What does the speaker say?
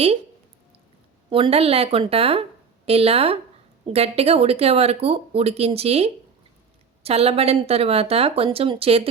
ఉండలు లేకుండా ఇలా గట్టిగా ఉడికే వరకు ఉడికించి చల్లబడిన తర్వాత కొంచెం చేతి.